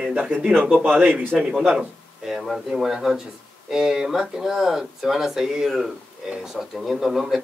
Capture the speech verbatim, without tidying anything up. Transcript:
De Argentino en Copa Davis, Emi, contanos. Eh, Martín, buenas noches. Eh, más que nada se van a seguir eh, sosteniendo nombres.